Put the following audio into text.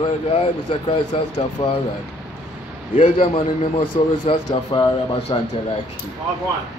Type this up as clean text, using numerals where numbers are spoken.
Mr. Christ Rastafari. Yeah, German in the most always Rastafari, Ashanti like you.